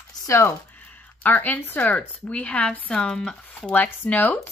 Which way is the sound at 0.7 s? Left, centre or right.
Left.